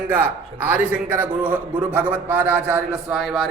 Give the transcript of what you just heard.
ఆదిశంకర గురు భగవత్పాదాచార్యుల స్వామి వారి.